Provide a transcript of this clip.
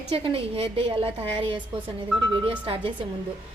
చేయకుండా ఈ hair dye ఎలా తయారు చేసుకోవచ్చు అనేది కూడా వీడియో స్టార్ట్ చేసే ముందు.